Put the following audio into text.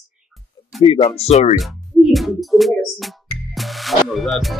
Babe, I'm sorry. No, that's